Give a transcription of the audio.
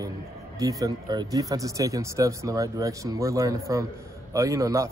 Defense is taking steps in the right direction. We're learning from, not.